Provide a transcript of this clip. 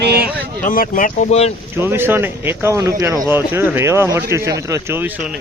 2451 રૂપિયાનો ભાવ છે. રેવા મરચું છે મિત્રો, 2400.